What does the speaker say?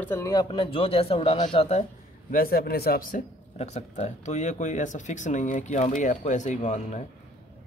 नहीं है, अपने जो जैसा उड़ाना चाहता है वैसे अपने हिसाब से रख सकता है। तो ये कोई ऐसा फिक्स नहीं है कि हाँ भाई आपको ऐसे ही बांधना है।